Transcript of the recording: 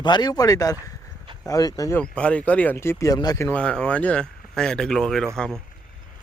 ભારી ઉપાડી તાર. આવી રીતના જો ભારી કરી અને ચીપી આમ નાખીને વાં જો અહીંયા ઢગલો કર્યો સામો.